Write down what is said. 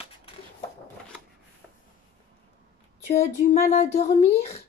Tu as du mal à dormir?